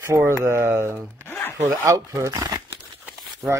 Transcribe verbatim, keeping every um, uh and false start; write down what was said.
For the for the output. Right.